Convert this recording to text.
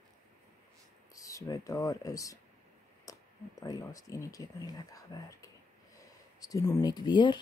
So daar is, daai laaste enetjie het nou nie lekker gewerk nie. Ons doen hom net weer.